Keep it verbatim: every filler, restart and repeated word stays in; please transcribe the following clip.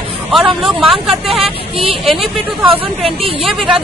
और हम लोग मांग करते हैं कि N E P दो हज़ार बीस ये भी रद्द।